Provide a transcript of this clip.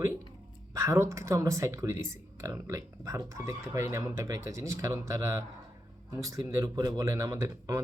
ভারতকে তো আমরা সাইড করে দিছি, কারণ লাইক ভারতকে দেখতে পাই না এমন টাইপের একটা জিনিস, কারণ তারা মুসলিমদের উপরে বলেন আমাদের।